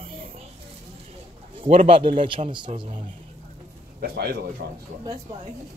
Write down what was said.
What about the electronic stores around here? Best Buy is an electronics store. Best Buy.